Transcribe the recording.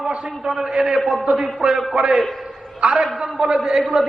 ওয়াশিংটনের এনে পদ্ধতি প্রয়োগ করে। আরেকজন বলে যে এগুলো।